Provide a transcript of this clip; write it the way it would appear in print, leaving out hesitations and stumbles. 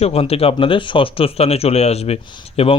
ওখান থেকে আপনাদের ষষ্ঠ স্থানে চলে আসবে এবং।